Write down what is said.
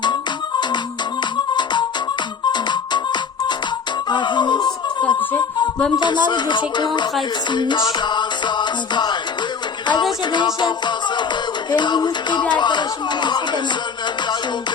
Parfümümüzü sıktık arkadaşlar. Ben bir tane daha video çektim ama kayıt silmiş. Arkadaşlar demişler benim Umut diye bir arkadaşım bana bana şey.